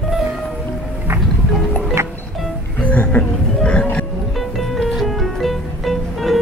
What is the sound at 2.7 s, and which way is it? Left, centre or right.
Music, left.